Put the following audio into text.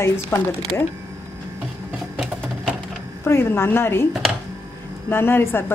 Use பண்ணுறதுக்கு. அப்புறம் இது நன்னாரி சர்பத்.